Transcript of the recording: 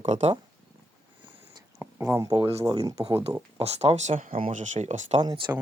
Кота. Вам повезло, він, походу, остався, а може, ще й останеться.